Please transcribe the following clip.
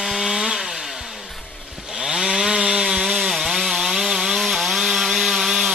(no speech)